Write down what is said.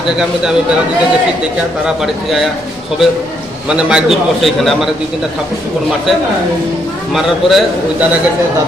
জায়গার মধ্যে আমি বেড়া দিতে গেছি, দেখে তারা বাড়ি থেকে আয়া সবে মানে মারধর করছে। এখানে আমার দুই তিনটা থাপড় থাপড় মারছে। মারার পরে ওই দাদা গেছে।